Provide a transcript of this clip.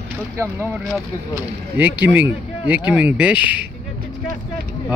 Соткам номерин жазып кетип. 2000, 2005.